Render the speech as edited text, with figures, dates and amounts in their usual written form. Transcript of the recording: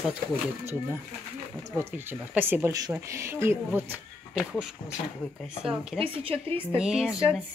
Подходит туда. Вот видите, да. Спасибо большое. И вот прихожку, смотрите, вы красивенький, да? 1357.